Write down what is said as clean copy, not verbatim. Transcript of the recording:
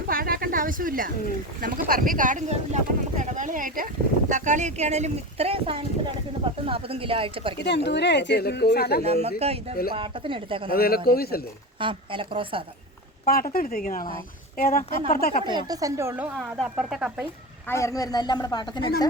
പാഴാക്കേണ്ട ആവശ്യമില്ല. നമുക്ക് പറമ്പിൽ കാടും കയറില്ല. അപ്പം നമുക്ക് ഇടവേളയായിട്ട് തക്കാളിയൊക്കെ ആണെങ്കിലും ഇത്രയും സാധനത്തിൽ കിടക്കുന്ന 10-40 കിലോ ആഴ്ച പറിക്കും. ഇതെന്തൂരെ? നമുക്ക് ഇത് പാട്ടത്തിന് എടുത്തേക്കുന്നത്. അല്ലേ? ആ, എലക്രോസ് അത്. പാട്ടത്തിൽ എടുത്തിരിക്കുന്നതാണോ? ഏതാ, അപ്പുറത്തെ കപ്പയോ? 8 സെന്റേ ഉള്ളൂ. ആ, അത് അപ്പുറത്തെ കപ്പയും ആ ഇറങ്ങി വരുന്നതെല്ലാം നമ്മൾ പാട്ടത്തിനെടുത്ത്.